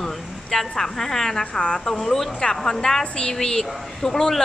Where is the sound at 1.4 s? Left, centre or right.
Left.